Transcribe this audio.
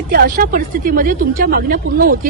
ते अशा परिस्थितीमध्ये तुमच्या मागण्या पूर्ण होतील.